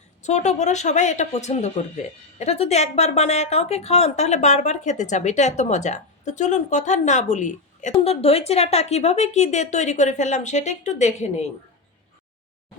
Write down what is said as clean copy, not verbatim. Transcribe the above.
ছোট বড় সবাই এটা পছন্দ করবে। এটা যদি একবার বানায় কাউকে খাওয়ান তাহলে বারবার খেতে চাবে, এটা এত মজা। তো চলুন কথা না বলি, এত সুন্দর দই চিড়াটা কিভাবে কি দিয়ে তৈরি করে ফেললাম সেটা একটু দেখে নেই।